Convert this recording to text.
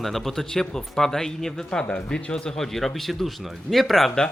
No bo to ciepło wpada i nie wypada. Wiecie, o co chodzi, robi się duszno. Nieprawda?